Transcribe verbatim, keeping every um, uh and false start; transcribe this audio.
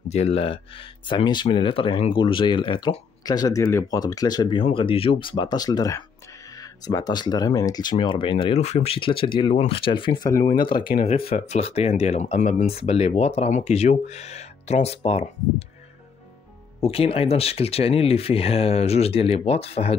ديال تسعمية مليلتر، يعني نقولوا جاية الايترو. ثلاثة ديال les boîtes بثلاثة بهم غادي يجيو ب سبعطاش درهم، سبعطاش درهم يعني ثلاثمية وأربعين ريال. وفيهم شي ثلاثة ديال الألوان مختلفين، فاللوينات راه كاينين غير في الغطيان ديالهم. اما بالنسبة les boîtes راهم كيجيو transparents. وكاين أيضا الشكل الثاني اللي فيه جوج ديال les boîtes، فهاد.